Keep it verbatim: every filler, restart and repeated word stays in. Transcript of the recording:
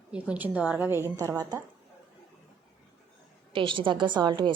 ఇవి కొంచెం దోరగా వేగిన తర్వాత టేస్ట్ తగ్గ సాల్ట్ వేసి.